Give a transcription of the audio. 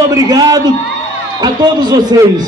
Obrigado a todos vocês.